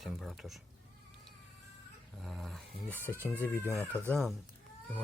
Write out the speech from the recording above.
Temperatur. İndi sizə ikinci videonu atacağam.